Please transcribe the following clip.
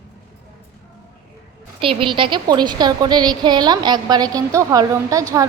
টেবিলটাকে পরিষ্কার করে রেখে এলাম, একবারে কিন্তু হলরুমটা ঝাড়ু।